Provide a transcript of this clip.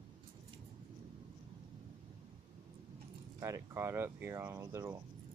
Got it caught up here on a little